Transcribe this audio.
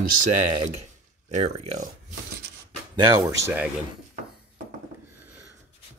Sag. There we go. Now we're sagging.